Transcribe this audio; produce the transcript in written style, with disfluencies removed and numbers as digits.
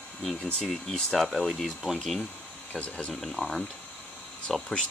You can see the eStop LED is blinking because it hasn't been armed. So I'll push